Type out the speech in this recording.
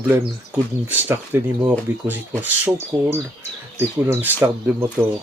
Couldn't start anymore because it was so cold, they couldn't start the motor.